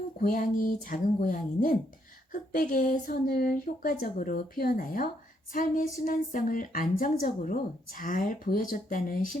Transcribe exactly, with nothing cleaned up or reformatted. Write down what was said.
고양이 작은 고양이는 흑백의 선을 효과적으로 표현하여 삶의 순환성을 안정적으로 잘 보여줬다는.